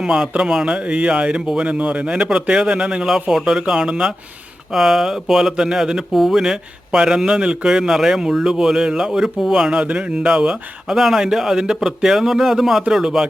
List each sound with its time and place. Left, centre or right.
0.0 s a man's voice: centre
6.4 s a man's voice: centre